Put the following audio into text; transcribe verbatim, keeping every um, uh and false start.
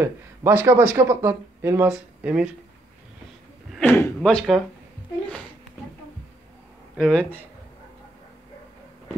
Başka başka patlat. Elmas, Emir. Başka. Evet.